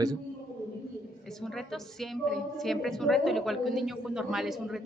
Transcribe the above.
Es un reto siempre, siempre es un reto, al igual que un niño normal es un reto.